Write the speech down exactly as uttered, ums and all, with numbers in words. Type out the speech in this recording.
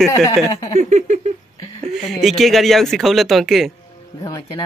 इके गरिया सिखौले तो के। घमचना।